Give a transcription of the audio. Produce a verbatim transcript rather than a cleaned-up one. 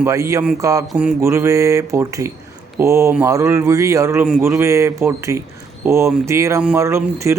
வையம் காக்கும் குருவே போற்றி. ஓம் அருள்விழி அருளும் குருவே போற்றி. ஓம் தீரம் அருளும் திரு.